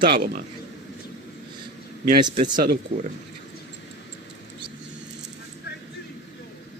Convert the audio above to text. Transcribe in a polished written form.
Marro. Mi hai spezzato il cuore, Marro.